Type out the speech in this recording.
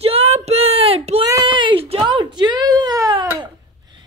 Stop it! Please don't do that!